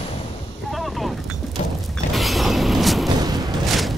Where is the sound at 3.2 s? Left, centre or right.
Centre.